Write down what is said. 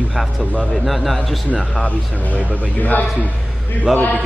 You have to love it, not just in a hobby center way, but you have to love it.